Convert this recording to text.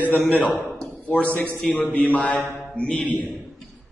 The middle. 416 would be my median.